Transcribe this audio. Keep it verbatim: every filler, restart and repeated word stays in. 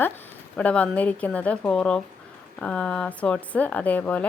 ഇവിടെ വന്നിരിക്കുന്നത്. Four of swords, അതേപോലെ.